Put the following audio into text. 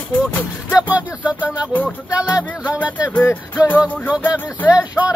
Encosto. Depois de Santana Agosto, televisão é TV. Ganhou no jogo é vencer, chora.